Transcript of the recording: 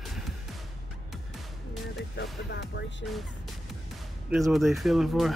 Yeah, they felt the vibrations. This is what they feeling for?